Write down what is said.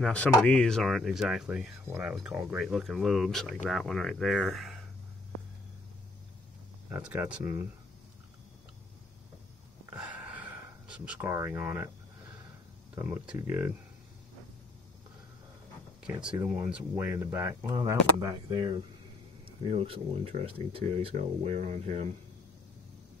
Now some of these aren't exactly what I would call great looking lobes, like that one right there. That's got some scarring on it. Doesn't look too good. Can't see the ones way in the back. Well, that one back there, he looks a little interesting too. He's got a little wear on him.